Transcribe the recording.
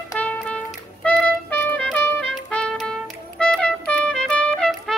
(no speech)